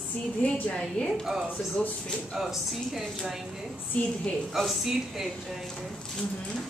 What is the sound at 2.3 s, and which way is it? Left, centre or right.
Speech, centre.